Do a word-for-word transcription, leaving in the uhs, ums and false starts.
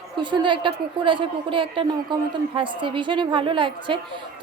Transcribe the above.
খুব সুন্দর একটা পুকুর আছে, পুকুরে একটা নৌকা মতন ভাসছে, ভীষণই ভালো লাগছে।